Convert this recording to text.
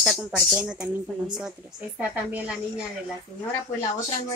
Está compartiendo también con nosotros. Está también la niña de la señora, pues la otra no.